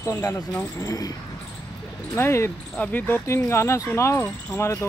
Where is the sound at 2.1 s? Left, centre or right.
Left.